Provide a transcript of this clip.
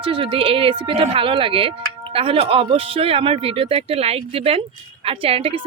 যদি এই রেসিপিটা ভালো লাগে তাহলে অবশ্যই আমার ভিডিওতে একটা লাইক দিবেন আর চ্যানেলটাকে।